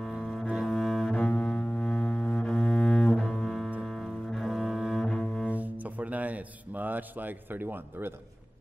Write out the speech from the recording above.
So 49, it's much like 31, the rhythm.